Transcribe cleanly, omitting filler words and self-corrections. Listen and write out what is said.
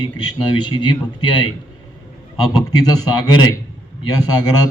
कृष्णाविषयी जी भक्ती आहे, हा भक्तीचा सागर आहे. या सागरात.